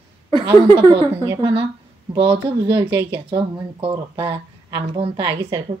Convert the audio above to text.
Abo ta bo tongya phano bo job jol jakya chuwak nungmani kok rok ta. Ang bono ta agi chwrai phuru.